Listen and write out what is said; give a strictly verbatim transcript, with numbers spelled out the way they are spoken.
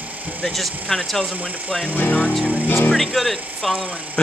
That just kind of tells him when to play and when not to. And he's pretty good at following.